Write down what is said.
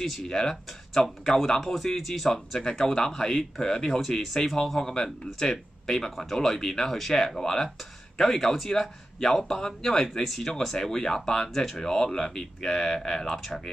支持者咧，就唔夠膽 post 呢啲資訊，淨係夠膽喺譬如一啲好似 Save Hong Kong 咁嘅即係秘密群組裏邊咧去 share 嘅話咧，久而久之咧，有一班，因為你始終個社會有一班即係除咗兩面嘅立場嘅。